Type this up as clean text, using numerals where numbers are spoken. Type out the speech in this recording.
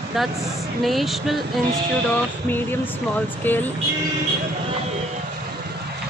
That's National Institute of Medium Small Scale.